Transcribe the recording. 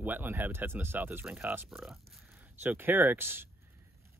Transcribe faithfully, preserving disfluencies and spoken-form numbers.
Wetland habitats in the south is Rhynchospora. So Carex